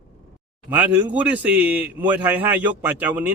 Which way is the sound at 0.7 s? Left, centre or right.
Centre.